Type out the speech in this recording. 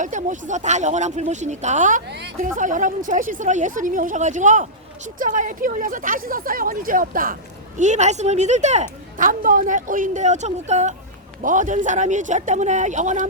절대 못 씻어. 다 영원한 불못이니까. 그래서 여러분 죄 씻으러 예수님이 오셔가지고 십자가에 피 흘려서 다 씻었어요. 영원히 죄 없다. 이 말씀을 믿을 때 단번에 의인되어 천국가. 모든 사람이 죄 때문에 영원한